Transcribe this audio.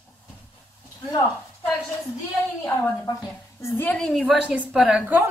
No, także zdjęli mi, ale ładnie pachnie, zdjęli mi właśnie z paragonu.